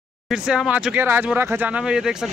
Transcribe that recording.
फिर से हम आ चुके हैं राजबोरा खजाना में, ये देख सकते।